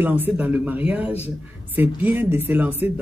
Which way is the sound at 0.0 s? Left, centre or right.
Centre.